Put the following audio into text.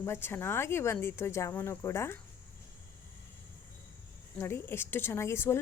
ತುಂಬ ಚೆನ್ನಾಗಿ ಬಂದಿತ್ತು ಜಾಮೂನು ಕೂಡ. ನೋಡಿ ಎಷ್ಟು ಚೆನ್ನಾಗಿ. ಸ್ವಲ್ಪ.